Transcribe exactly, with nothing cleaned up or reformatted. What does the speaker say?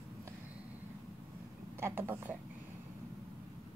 At the book fair.